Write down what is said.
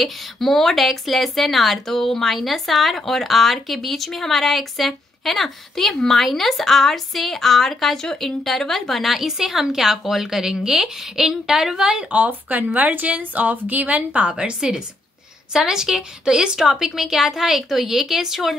Mod x less than r, तो minus are और R के बीच में हमारा एक्स है, है ना। तो ये माइनस are से आर का जो इंटरवल बना इसे हम क्या कॉल करेंगे, interval of convergence of given power series. समझ गए। तो इस टॉपिक में क्या था, एक तो ये केस छोड़ना।